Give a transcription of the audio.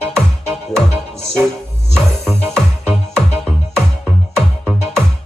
1, 2,